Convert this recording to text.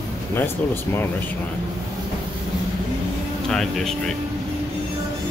Nice little small restaurant. Thai District.